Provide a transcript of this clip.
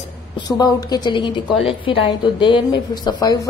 सुबह उठ के चली गई थी कॉलेज, फिर आई तो देर में, फिर सफाई।